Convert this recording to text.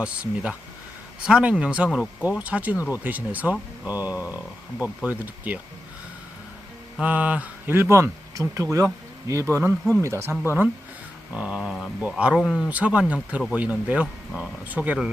같습니다. 산행 영상은 없고 사진으로 대신해서 한번 보여드릴게요. 1번 중투고요. 2번은 호입니다. 3번은 뭐 아롱 서반 형태로 보이는데요. 소개를